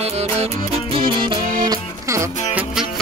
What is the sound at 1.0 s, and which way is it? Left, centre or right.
Music, right.